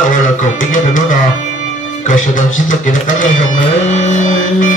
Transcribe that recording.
Là cổ peb nyob rau hnub no, kom sawv daws ntsib txoj kev noj qab nyob zoo nawb.